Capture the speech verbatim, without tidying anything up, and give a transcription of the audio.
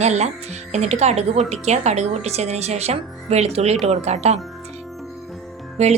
അല്ല. എന്നിട്ട് കടുക് പൊട്ടിക്കുക. കടുക് പൊട്ടിച്ചതിന് ശേഷം വെളുത്തുള്ളി ഇട്ട് കൊടുക്കുക കേട്ടോ. വെളു.